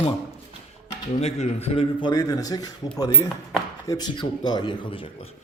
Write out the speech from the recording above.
Ama örnek veriyorum, şöyle bir parayı denesek bu parayı hepsi çok daha iyi yakalayacaklar.